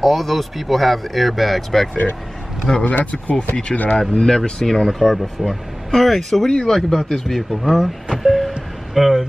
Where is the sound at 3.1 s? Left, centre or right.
Left.